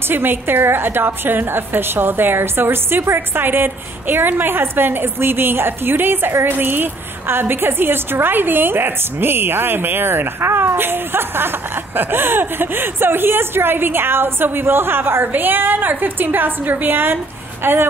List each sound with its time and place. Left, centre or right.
0.1 s a woman's voice: right